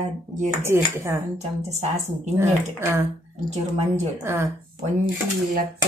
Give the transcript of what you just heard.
ಜೀರಿಗೆ, ಒಂದು ಚಮಚ ಸಾಸಿವೆ ಕಿഞ്ഞಿಟ್ಟು, ಒಂಚೂರು ಮಂಜೂರು, ಒಂಜಿ ಲಕ್ಕ.